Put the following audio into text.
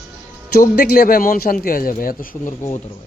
চোখ দেখলে ভাই মন শান্তি হয়ে যাবে, এত সুন্দর কবুতর ভাই।